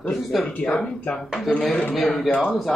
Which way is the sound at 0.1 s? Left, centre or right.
Centre.